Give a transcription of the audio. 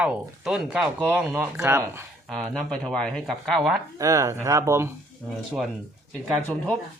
9 ต้น 9 กองเนาะ ครับ เพื่อนำไปถวายให้กับ 9 วัด เออครับผม ส่วนเป็นการสมทบ